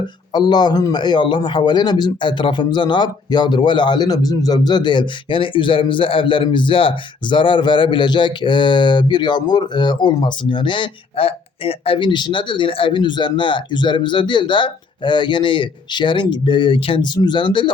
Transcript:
Allahümme ey Allah'ım havalena bizim etrafımıza ne yap? Yağdır. Ve la aleyna bizim üzerimize değil. Yani üzerimize, evlerimize zarar verebilecek bir yağmur olmasın yani. Evin içine değil, yani evin üzerine, üzerimize değil de yani şehrin kendisinin üzerine değil de.